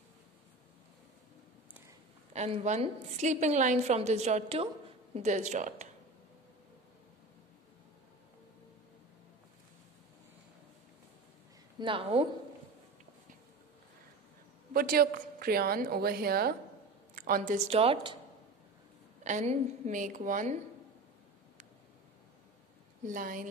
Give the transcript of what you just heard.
And one sleeping line from this dot to this dot. Now put your crayon over here on this dot and make one line.